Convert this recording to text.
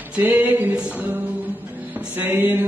Taking it slow, saying.